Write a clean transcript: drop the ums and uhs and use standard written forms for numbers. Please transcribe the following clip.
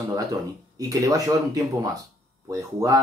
Gattoni y que le va a llevar un tiempo más. Puede jugar.